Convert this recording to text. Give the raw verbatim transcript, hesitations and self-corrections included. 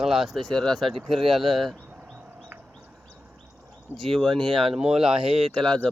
चांगलं असतं शरीरासाठी फिरल्यालं. जीवन हे अनमोल आहे, त्याला जप.